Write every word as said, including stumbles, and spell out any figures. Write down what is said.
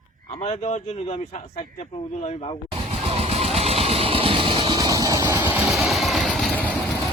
আমার দেওয়ার জন্য তো আমি ষাটটা প্রপোজাল আমি ভাগ।